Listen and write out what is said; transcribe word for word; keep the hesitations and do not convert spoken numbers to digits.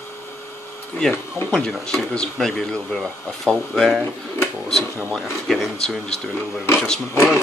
Yeah, I'm wondering actually if there's maybe a little bit of a, a fault there, or something I might have to get into and just do a little bit of adjustment, or